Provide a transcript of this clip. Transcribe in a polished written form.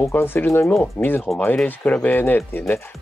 交換するのにも、みずほマイレージクラブ ANA っていうね、